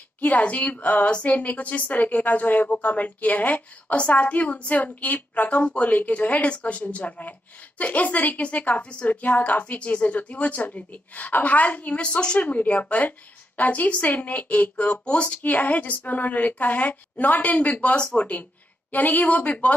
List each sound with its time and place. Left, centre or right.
0.2 s a woman's voice: left